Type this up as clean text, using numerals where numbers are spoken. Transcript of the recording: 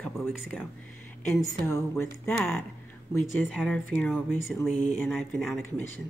Couple of weeks ago. And so with that, we just had our funeral recently and I've been out of commission.